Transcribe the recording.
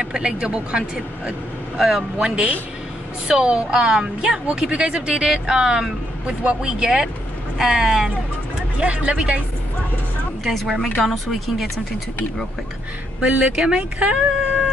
I put like double content one day. So yeah, we'll keep you guys updated with what we get. And yeah, love you guys. Guys, we're at McDonald's so we can get something to eat real quick. But look at my cup.